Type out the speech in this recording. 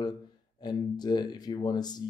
And if you want to see